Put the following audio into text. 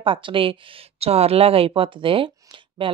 పచ్చడి చారులాగా అయిపోతుంది.